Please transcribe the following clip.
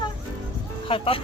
Hai.